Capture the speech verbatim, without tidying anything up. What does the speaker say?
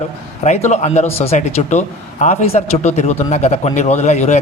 రైతులు అందరూ సొసైటీ చుట్టూ, ఆఫీసర్ చుట్టూ తిరుగుతున్న గత కొన్ని రోజులుగా యూరియా.